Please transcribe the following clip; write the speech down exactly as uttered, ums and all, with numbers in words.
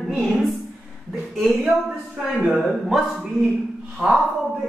Means the area of this triangle must be half of the